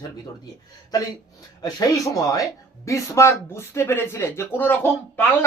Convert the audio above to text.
ভিতর দিয়ে। তাহলে সেই সময় বিসমার্ক বুঝতে পেরেছিলেন যে কোন রকম পাল্লা।